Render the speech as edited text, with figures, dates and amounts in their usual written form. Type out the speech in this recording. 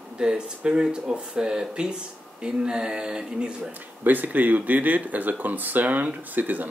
The spirit of peace in Israel. Basically, you did it as a concerned citizen.